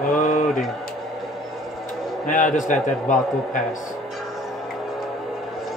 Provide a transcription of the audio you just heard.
Oh dear. I'll just let that bottle pass.